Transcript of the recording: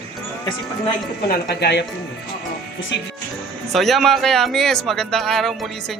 Kasi pag naikot mo na, nakagaya po niyo. Posible. So yan mga kayamis, magandang araw muli sa